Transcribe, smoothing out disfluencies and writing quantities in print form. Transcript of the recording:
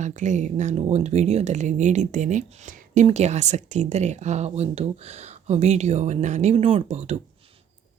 ಆಗಲೇ ನಾನು ಒಂದು ವಿಡಿಯೋದಲ್ಲಿ ನೀಡಿದ್ದೇನೆ. ನಿಮಗೆ ಆಸಕ್ತಿ ಇದ್ದರೆ ಆ ಒಂದು ವಿಡಿಯೋವನ್ನು ನೀವು ನೋಡಬಹುದು.